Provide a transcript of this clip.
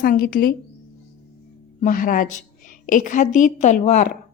सांगितली? महाराज, एखादी तलवार.